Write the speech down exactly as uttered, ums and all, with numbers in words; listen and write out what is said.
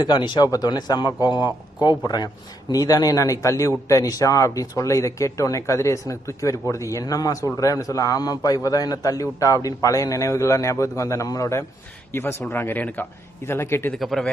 ரேணுகா நிஷாவை பார்த்தோன்னே செம்ம கோவம் கோவப்படுறாங்க. நீ தானே என்னை அன்னைக்கு தள்ளி விட்ட நிஷா அப்படின்னு சொல்ல, இதை கேட்ட உடனே கதிரேசனுக்கு தூக்கி வாரி போடுது. என்னம்மா சொல்கிற அப்படின்னு சொல்ல, ஆமாப்பா இவ தான் என்ன தள்ளி விட்டா அப்படின்னு பழைய நினைவுகள்லாம் ஞாபகத்துக்கு வந்த நம்மளோட இவ சொல்கிறாங்க ரேணுகா. இதெல்லாம் கேட்டதுக்கப்புறம்.